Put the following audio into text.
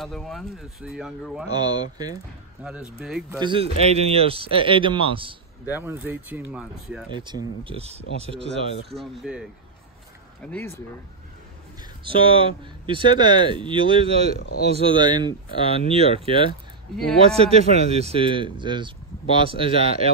Another one is the younger one. Oh, okay. Not as big, but This is 18 years, 18 months. That one's 18 months, yeah. 18, just 18 So that's aylıq. Grown big. And these here. So you said that you lived also in New York, yeah? Yeah. What's the difference you see? There's Boston,